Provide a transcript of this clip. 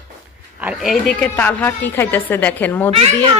আর এইদিকে তালহা কি খাইতেছে দেখেন, মধু দিয়ে।